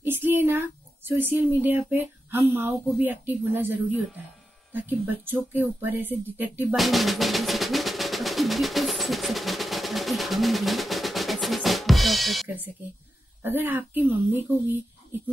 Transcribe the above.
इसलिए ना social media पे हम माओ को भी एक्टिव होना जरूरी होता है, ताकि बच्चों के ऊपर ऐसे डिटेक्टिव वाली नजर दे सके और खुद भी कुछ सीख सके, ताकि हम भी ऐसे ऐसे फोटो अपलोड कर सके। अगर आपकी मम्मी को भी इतना।